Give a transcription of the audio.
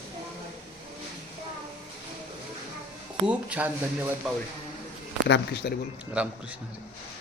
खूप छान, धन्यवाद बावळे. रामकृष्ण हरी बोल. रामकृष्ण हरी.